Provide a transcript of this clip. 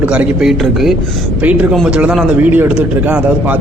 கரைக்கு போயிட்டுருக்கு. போயிட்டு இருக்கும் பட்சத்தில் தான் நான் அந்த வீடியோ எடுத்துகிட்டு இருக்கேன். அதாவது.